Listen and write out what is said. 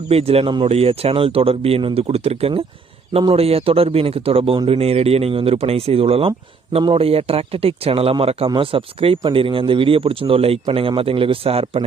பேஜில் நம்மளுடைய சேனல் தொடர்பு எண் வந்து கொடுத்துருக்கேங்க. நம்மளுடைய தொடர்பு எனக்கு தொடர்பு கொண்டு நேரடியாக நீங்கள் வந்து விற்பனை செய்து கொள்ளலாம். நம்மளுடைய டிராக்டர்டெக் சேனலை மறக்காமல் சப்ஸ்கிரைப் பண்ணிடுங்க. இந்த வீடியோ பிடிச்சிருந்தோ லைக் பண்ணுங்கள், மற்றவங்களுக்கு ஷேர் பண்ணுங்கள்.